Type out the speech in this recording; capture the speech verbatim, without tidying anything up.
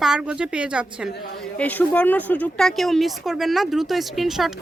পার গজে পেয়ে যাচ্ছেন। এই সুবর্ণ সুযোগটা কেউ মিস করবেন না, দ্রুত স্ক্রিনশট।